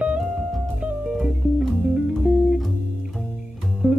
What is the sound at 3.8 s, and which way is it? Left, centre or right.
Music, right.